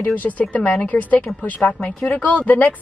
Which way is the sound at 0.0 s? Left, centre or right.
Left.